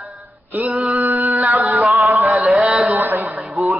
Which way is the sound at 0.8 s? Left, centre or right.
Right.